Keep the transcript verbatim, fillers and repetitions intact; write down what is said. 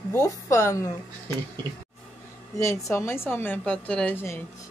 Bufando. Gente, só mãe só mesmo pra aturar a gente.